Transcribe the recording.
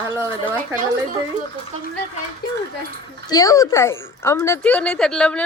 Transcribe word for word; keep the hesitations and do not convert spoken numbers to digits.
હાલો, હવે દવાખાને લઈ જવી. કેવું થાય? અમને થયું નહીં એટલે અમને.